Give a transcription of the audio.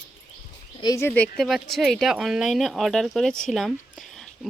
এই যে দেখতে পাচ্ছ, এটা অনলাইনে অর্ডার করেছিলাম।